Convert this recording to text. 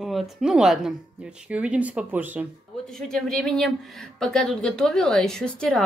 Вот. Ну ладно, девочки, увидимся попозже. Вот еще тем временем, пока тут готовила, еще стирала.